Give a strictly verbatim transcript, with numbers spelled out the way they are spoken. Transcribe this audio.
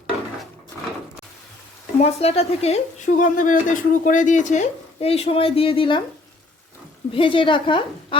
মশলাটা থেকে সুগন্ধ বেরোতে শুরু করে দিয়েছে। এই সময় দিয়ে দিলাম ভেজে রাখা।